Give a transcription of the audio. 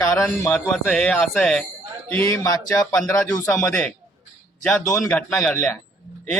कारण महत्त्वाचं हे असं आहे की मागच्या 15 दिवसामध्ये ज्या दोन घटना घडल्या, एक